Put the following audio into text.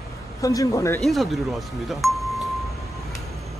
현진관에 인사드리러 왔습니다.